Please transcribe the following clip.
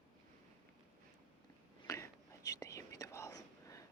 Бачите, є підвал.